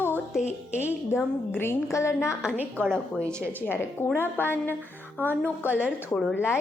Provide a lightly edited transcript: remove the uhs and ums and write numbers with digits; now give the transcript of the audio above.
તે એકદમ ગ્રીન કલરના અને કડક હોય છે, જ્યારે કૂણા પાનનો કલર થોડો લાઇટ.